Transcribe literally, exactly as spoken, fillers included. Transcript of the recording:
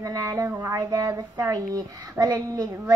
لهم عذاب السعير.